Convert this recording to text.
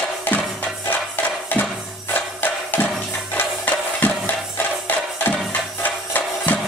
(no speech)